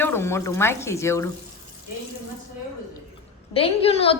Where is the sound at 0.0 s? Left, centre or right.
Centre.